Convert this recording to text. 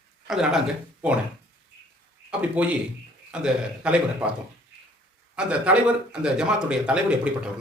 அதனால் அங்கே போனேன். அப்படி போய் அந்த தலைவரை பார்த்தோம். அந்த தலைவர், அந்த ஜமாத்துடைய தலைவர் எப்படிப்பட்டவர்?